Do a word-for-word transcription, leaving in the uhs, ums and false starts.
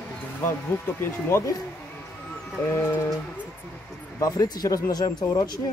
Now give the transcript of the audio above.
Dwa, dwóch do pięciu młodych. E, w Afryce się rozmnażają całorocznie.